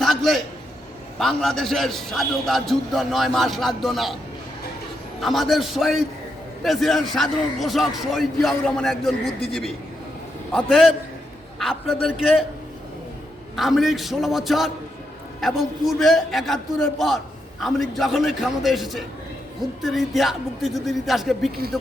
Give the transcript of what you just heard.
থাকলে বাংলাদেশের স্বাধীনতা যুদ্ধ 9 মাস লাগতো না। আমাদের শহীদ প্রেসিডেন্ট, স্বাধীন ঘোষক শহীদ জিয়াউর রহমান একজন বুদ্ধিজীবী। অতএব আপনাদেরকে আওয়ামী লীগ 16 বছর এবং পূর্বে ৭১-এর পর আওয়ামী লীগ যখনই ক্ষমতা এসেছে মুক্তিযুদ্ধের ইতিহাসকে বিকৃত।